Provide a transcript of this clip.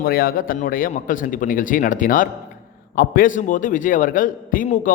முறையாக தன்னுடைய மக்கள் சந்திப்பு நிகழ்ச்சியை நடத்தினார். அப்பேசும்போது விஜய் அவர்கள் திமுக.